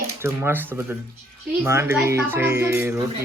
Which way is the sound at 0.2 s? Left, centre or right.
Centre.